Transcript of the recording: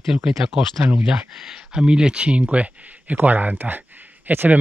Località Costa Nuda a 1540 e c'è.